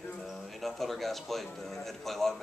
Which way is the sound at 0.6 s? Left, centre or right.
Centre.